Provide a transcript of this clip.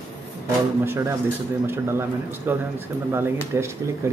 और मस्टर्ड है, आप देख सकते हैं मस्टर्ड डाला मैंने। उसके बाद हम इसके अंदर डालेंगे टेस्ट के लिए कड़ी।